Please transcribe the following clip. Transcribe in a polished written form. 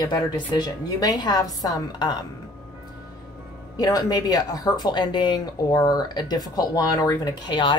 A better decision. You may have some, you know, it may be a hurtful ending or a difficult one or even a chaotic.